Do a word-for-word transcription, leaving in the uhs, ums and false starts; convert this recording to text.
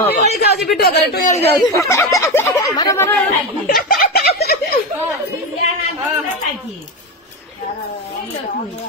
ଖାଉଛି ପିଠା ଟୁଇଁଆଳି ଖାଉଛି। ମାର ମାର।